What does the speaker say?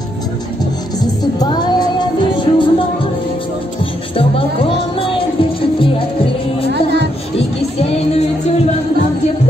Засыпая, я вижу вновь, что балконная дверь чуть приоткрыта, и кисейную тюль в окно, где.